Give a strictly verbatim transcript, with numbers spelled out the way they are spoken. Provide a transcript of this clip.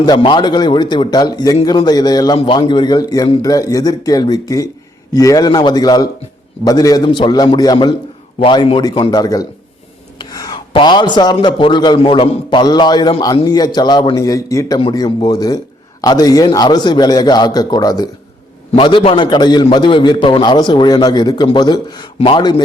அந்த மாடுகளை ஒழித்துவிட்டால் எங்கிருந்து இதையெல்லாம் வாங்குவீர்கள் என்ற எதிர்கேள்விக்கு ஏளனவாதிகளால் பதிலேதும் சொல்ல முடியாமல் வாய் மூடிக்கொண்டார்கள். பால் சார்ந்த பொருள்கள் மூலம் பல்லாயிரம் அந்நிய செலாவணியை ஈட்ட முடியும் போது அதை ஏன் அரசு வேலையாக ஆக்கக்கூடாது? மதுபான கடையில் மதுவை விற்பவன் அரசு ஊழியனாக இருக்கும்போது மாடு.